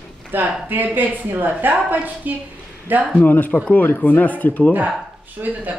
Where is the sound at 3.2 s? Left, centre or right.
Left.